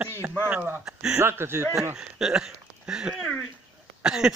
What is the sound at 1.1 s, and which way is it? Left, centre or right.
Speech, right.